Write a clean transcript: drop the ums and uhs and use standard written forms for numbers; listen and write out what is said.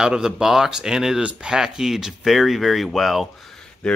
Out of the box, and it is packaged very, very well.